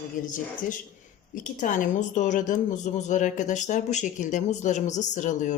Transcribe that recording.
Gelecektir. 2 tane muz doğradım. Muzumuz var arkadaşlar. Bu şekilde muzlarımızı sıralıyoruz.